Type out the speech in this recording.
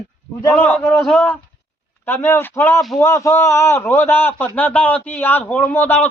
ઉજાગરો કરો છો? તમે થોડા ભુવા છો. આ રોજ આ 15 દાડોથી આ 16મો દાડો.